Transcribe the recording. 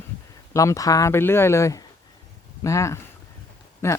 ลำธารไปเรื่อยเลย นะฮะ เนี่ย